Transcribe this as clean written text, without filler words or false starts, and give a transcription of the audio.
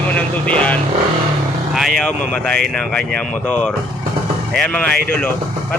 Mo ng susian, ayaw mamatay ng kanyang motor. Ayan mga idol, oh.